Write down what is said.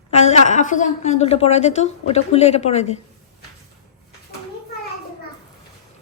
আফরোজা, কানের দুলটা পরাই দে তো, ওটা খুলে এটা পরাই দে। তুমি পড়া দিবা।